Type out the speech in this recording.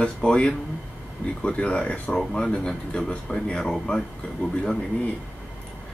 Poin, diikuti AS Roma dengan 13 poin. Ya Roma juga gue bilang ini.